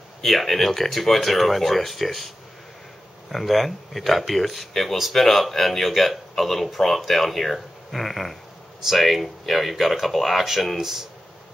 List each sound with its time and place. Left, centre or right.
0.2 s speech: centre